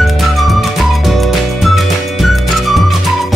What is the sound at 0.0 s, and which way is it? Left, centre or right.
Music, centre.